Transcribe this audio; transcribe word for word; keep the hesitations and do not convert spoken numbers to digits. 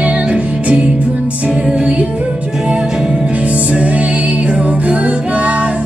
Deep until you drown. Say your goodbye.